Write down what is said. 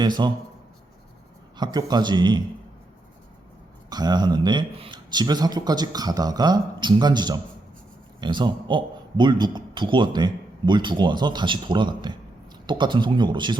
집에서 학교까지 가야 하는데 집에서 학교까지 가다가 중간 지점에서 뭘 두고 왔대. 뭘 두고 와서 다시 돌아갔대. 똑같은 속력으로 시속.